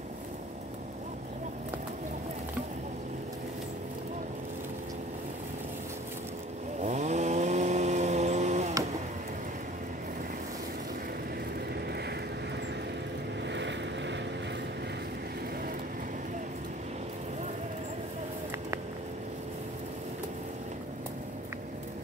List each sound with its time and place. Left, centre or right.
6.8 s chainsaw: right
13.5 s vehicle: right